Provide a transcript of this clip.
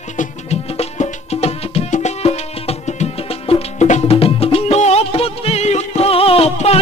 نو پتی اتوں۔